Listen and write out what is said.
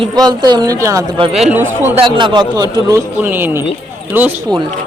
ত্রিপল তো এমনি টানাতে পারবে। লুজ ফুল দেখ না কত, একটু লুজ ফুল নিয়ে নি, লুজ ফুল।